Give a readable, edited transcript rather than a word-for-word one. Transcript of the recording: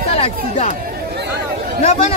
Accident.